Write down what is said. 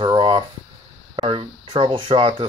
Are off. I troubleshot this.